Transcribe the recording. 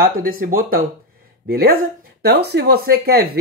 Desse botão, beleza? Então, se você quer ver